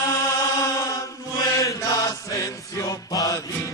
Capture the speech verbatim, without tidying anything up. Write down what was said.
Manuel Asensio Padilla.